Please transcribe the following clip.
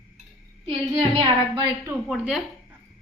তেল দিয়ে আমি আর একবার একটু উপর দিয়ে।